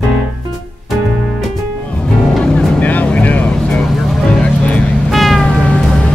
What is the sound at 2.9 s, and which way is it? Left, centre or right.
Vehicle, left.